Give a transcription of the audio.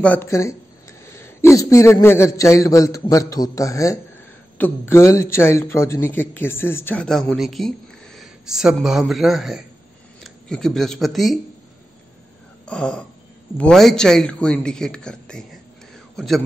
बात करें, इस पीरियड में अगर चाइल्ड बर्थ होता है तो girl child progeny के केसेस ज़्यादा होने की संभावना है, क्योंकि बृहस्पति बॉय चाइल्ड को इंडिकेट करते हैं और जब।